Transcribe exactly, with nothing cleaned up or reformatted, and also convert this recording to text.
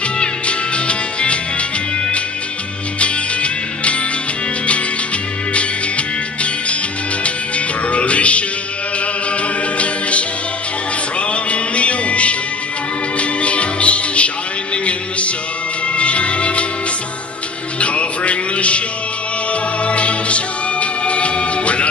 Pearly shells from the ocean, shining in the sun, covering the shore. When I